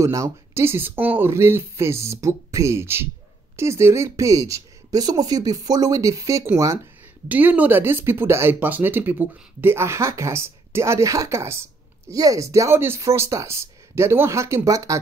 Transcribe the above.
Now, this is on real Facebook page. This is the real page. But some of you be following the fake one. Do you know that these people that are impersonating people, they are hackers? They are the hackers. Yes, they are all these fraudsters. They are the one hacking back.